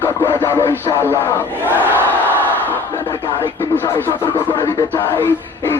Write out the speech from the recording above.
করে যাবো ইনশাআল্লাহ। আপনাদেরকে আরেকটি বিষয় সতর্ক করে দিতে চাই। এই